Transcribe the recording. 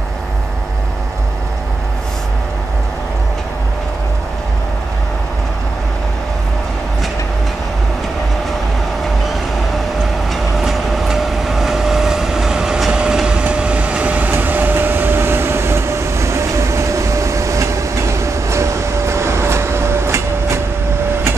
(no speech)